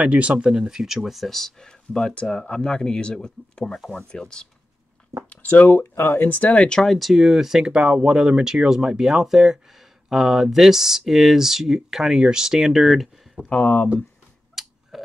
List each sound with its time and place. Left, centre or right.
0.0 s speech: right; by 4.5 s centre
5.3 s speech: left
6.3 s speech: left
6.8 s speech: centre
13.5 s speech: left
14.5 s a sound: centre